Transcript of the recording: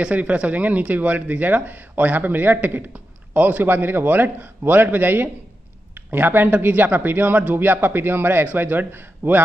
जैसे रिफ्रेश हो जाएंगे नीचे भी वॉलेट दिख जाएगा और यहाँ पे मिलेगा टिकट और उसके बाद मिलेगा वॉलेट। वॉलेट पे जाइए, यहाँ पे एंटर कीजिए अपना पेटीएम नंबर, जो भी आपका पेटीएम नंबर है XYZ वो यहाँ।